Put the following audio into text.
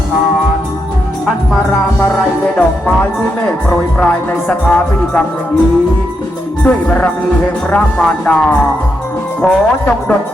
ทาน อันมารามาไรในดอกไม้ที่แม่โปรยปลายในสถานพิธีกรรมแห่งนี้ ด้วยบารมีแห่งพระมารดา ขอจงดล